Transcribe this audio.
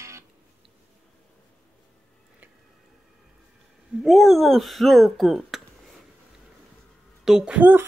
Wait a second. The